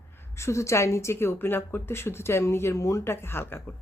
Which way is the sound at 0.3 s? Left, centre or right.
Left.